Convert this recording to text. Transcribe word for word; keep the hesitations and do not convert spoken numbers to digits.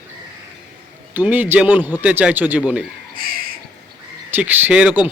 তুমি যেমন হতে চাইছো জীবনে, ঠিক সেরকম।